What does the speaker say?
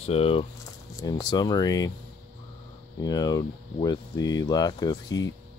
So in summary, you know, with the lack of heat